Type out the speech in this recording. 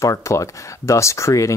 Spark plug, thus creating